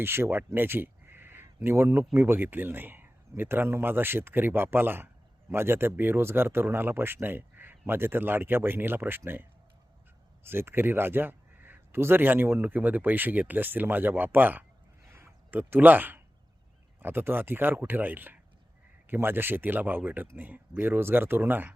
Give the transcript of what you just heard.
पैसे वाटण्याची निवडणूक मी बघितलेली नाही. मित्रांनो, माझा शेतकरी बापाला, माझ्या त्या बेरोजगार तरुणाला प्रश्न आहे, माझ्या त्या लाडक्या बहिणीला प्रश्न आहे. शेतकरी राजा, तू जर ह्या निवडणुकीमध्ये पैसे घेतले असतील माझ्या बापा, तर तुला आता तो अधिकार कुठे राहील की माझ्या शेतीला भाव भेटत नाही? बेरोजगार तरुणा.